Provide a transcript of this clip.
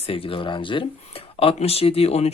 Sevgili öğrencilerim. 67'yi 13.